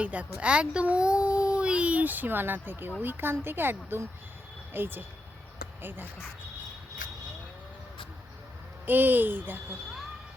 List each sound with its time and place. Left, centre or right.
0.0 s a child's voice: centre
8.9 s a child's voice: right